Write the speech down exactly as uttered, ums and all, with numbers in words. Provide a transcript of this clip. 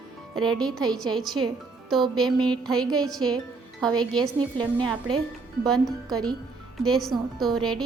Ready થઈ જાય છે. તો બે મિનિટ થઈ ગઈ છે. હવે ગેસની ફ્લેમને આપણે બંધ કરી દેશું. તો રેડી.